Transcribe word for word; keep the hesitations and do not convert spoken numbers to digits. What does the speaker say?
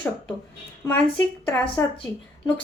शकतो. मानसिक त्रासाची नुकसान.